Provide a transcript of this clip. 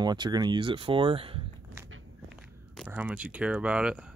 What you're going to use it for, or how much you care about it.